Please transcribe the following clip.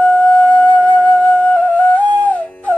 (no speech)